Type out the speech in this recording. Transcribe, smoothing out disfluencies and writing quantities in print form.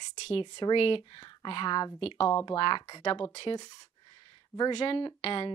XT3. I have the all black double tooth version, and